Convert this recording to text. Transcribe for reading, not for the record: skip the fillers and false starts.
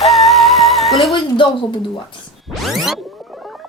Вони будуть довго будуватися.